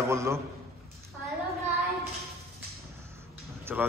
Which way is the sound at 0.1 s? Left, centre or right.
Centre.